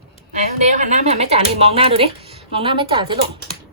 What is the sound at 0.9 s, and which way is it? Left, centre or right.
Speech, right.